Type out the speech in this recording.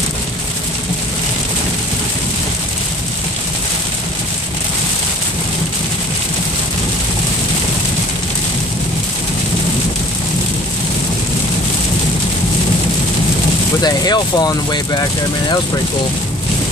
With that hail falling way back there, man, that was pretty cool.